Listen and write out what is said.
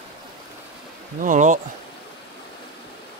Non lo.